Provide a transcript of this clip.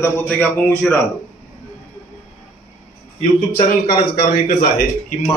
होतं की आपण उशीर आलो. युट्यूब चॅनल करायचं कारण एकच आहे की.